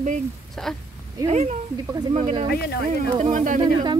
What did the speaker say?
Saan? Ayun, oh. Hindi pa kasi gumagalaw. Ayun, oh, ayun, oh. Ito naman dami nila.